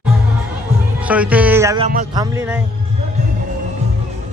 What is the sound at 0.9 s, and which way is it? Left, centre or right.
Speech, centre.